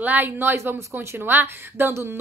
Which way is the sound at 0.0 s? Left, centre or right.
Right.